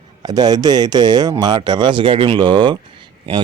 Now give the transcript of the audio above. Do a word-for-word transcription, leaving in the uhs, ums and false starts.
అదే అయితే అయితే మా టెర్రస్ గార్డెన్లో.